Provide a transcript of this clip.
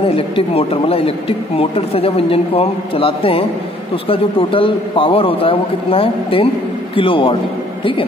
Electric motor, मतलब electric motor से जब इंजन को हम चलाते हैं तो उसका जो टोटल पावर होता है वो कितना है, 10 किलोवाट, ठीक है।